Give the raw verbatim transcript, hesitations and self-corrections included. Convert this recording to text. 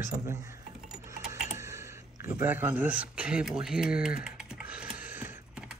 Or something. Go back onto this cable here.